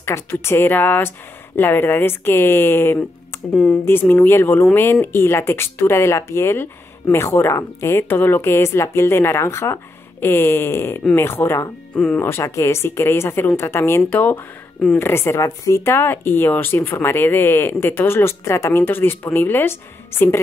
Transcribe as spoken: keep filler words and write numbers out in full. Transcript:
Cartucheras. La verdad es que disminuye el volumen y la textura de la piel mejora, ¿eh? Todo lo que es la piel de naranja eh, mejora. O sea que si queréis hacer un tratamiento, reservad cita y os informaré de, de todos los tratamientos disponibles. Siempre.